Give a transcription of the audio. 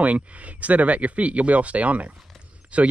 Instead of at your feet, you'll be able to stay on there. So